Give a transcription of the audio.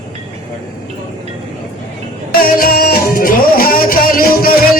Roha taluka.